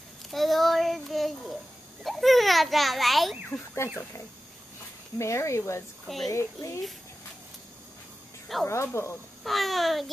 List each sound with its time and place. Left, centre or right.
0.3 s a child's voice: centre
5.2 s speech: left
6.0 s a child's voice: centre
6.3 s speech: left
8.6 s speech: left
9.4 s a child's voice: centre